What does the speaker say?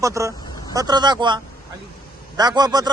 पत्र, पत्र दाखवा, दाखवा पत्र.